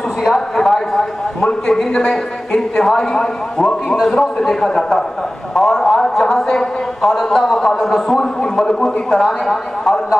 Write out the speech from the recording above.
खुसूसियात के बाइस मुल्क हिंद में इंतहाई वकी नज़रों से देखा जाता है। और आज जहाँ से क़ाल अल्लाह व क़ाल रसूल की मलकूती तराने और अल्लाह।